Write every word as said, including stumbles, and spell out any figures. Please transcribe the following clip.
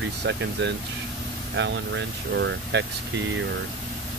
Seconds inch Allen wrench or hex key or.